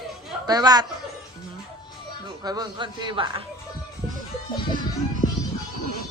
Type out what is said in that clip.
ไปวัด ลูกข่อยเบิ่งคนที่บ่า